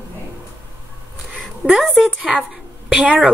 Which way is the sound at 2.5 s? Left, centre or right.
Centre.